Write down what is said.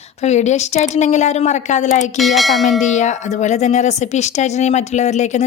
അപ്പോൾ വീഡിയോ ഇഷ്ടമായിട്ടുണ്ടെങ്കിൽ ആരും മറക്കാതെ ലൈക്ക് ചെയ്യുക, കമൻറ്റ് ചെയ്യുക. അതുപോലെ തന്നെ റെസിപ്പി ഇഷ്ടമായിട്ടുണ്ടെങ്കിൽ മറ്റുള്ളവരിലേക്കൊന്ന്